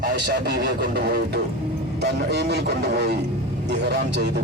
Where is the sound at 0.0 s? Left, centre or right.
Right.